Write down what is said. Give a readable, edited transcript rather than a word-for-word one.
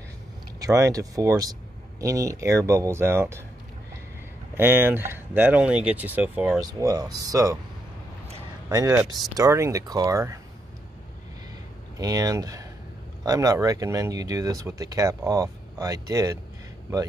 Trying to force any air bubbles out, and that only gets you so far as well. So I ended up starting the car, and I'm not recommending you do this with the cap off. I did, but